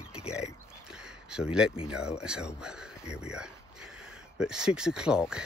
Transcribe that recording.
To go. So he let me know, and so here we are. But 6 o'clock.